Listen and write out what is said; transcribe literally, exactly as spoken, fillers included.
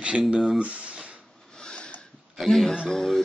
Kingdoms. I guess.